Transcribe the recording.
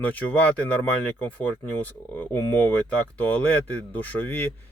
Ночувати, нормальні комфортні умови, так, туалети, душові.